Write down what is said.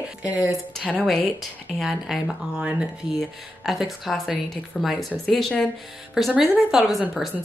It is 10:08 and I'm on the ethics class I need to take for my association. For some reason, I thought it was in person.